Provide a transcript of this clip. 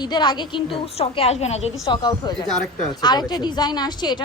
ঈদের আগে কিন্তু স্টকে আসবে না, যদি স্টক আউট হয়ে যায়। এই যে আরেকটা আছে। আরেকটা ডিজাইন আসছে, এটা।